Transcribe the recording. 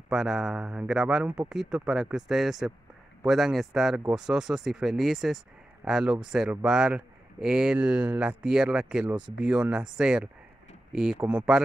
Para grabar un poquito para que ustedes se puedan estar gozosos y felices al observar la tierra que los vio nacer. Y como parte